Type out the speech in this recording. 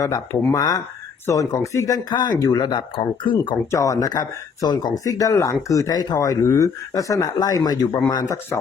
ระดับผมม้า โซนของซีกด้านข้างอยู่ระดับของครึ่งของจอนะครับ โซนของซีกด้านหลังคือท้ายทอยหรือลักษณะไล่มาอยู่ประมาณสัก